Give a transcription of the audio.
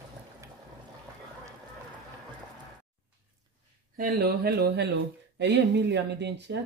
Hello, hello, hello. Ɛyɛ Emilia, mede nkyia.